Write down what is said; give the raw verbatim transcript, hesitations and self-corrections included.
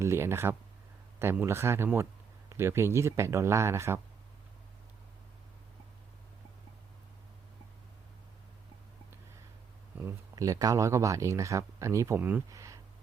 เหรียญนะครับ แต่มูลค่าทั้งหมดเหลือเพียง ยี่สิบแปด ดอลลาร์นะครับ เหลือ เก้าร้อย กว่าบาทเองนะครับ อันนี้ผม